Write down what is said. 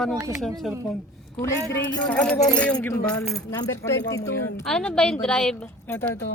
Ano ito sa cellphone? Kulay gray yun. Sa kaliwa mo yung gimbal. Number 22. Ano ba yung drive? Ito.